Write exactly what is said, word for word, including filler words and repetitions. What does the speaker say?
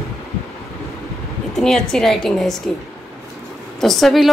इतनी अच्छी राइटिंग है इसकी। तो सभी लोग।